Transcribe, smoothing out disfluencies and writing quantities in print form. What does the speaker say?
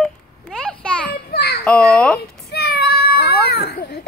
8.